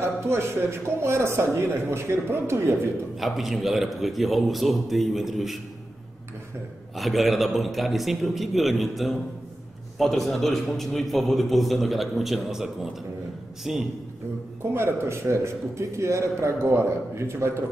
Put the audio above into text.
As tuas férias, como era Salinas, Mosqueiro? Pra onde tu ia, Vitor? Rapidinho, galera, porque aqui rola um sorteio entre a galera da bancada e sempre eu que ganho. Então, patrocinadores, continue, por favor, depositando aquela quantia na nossa conta. Sim. Como era as tuas férias? O que que era para agora? A gente vai trocar.